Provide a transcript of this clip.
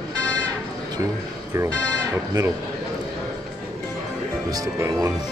Two, girl up middle. Missed it by one.